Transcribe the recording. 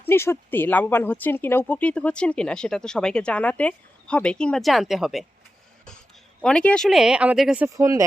আপনি সত্যি লাভবান হচ্ছেন কিনা, উপকৃত হচ্ছেন কিনা, সেটা তো সবাইকে জানাতে হবে কিংবা জানতে হবে। অনেকে আসলে আমাদের কাছে ফোন দেয়।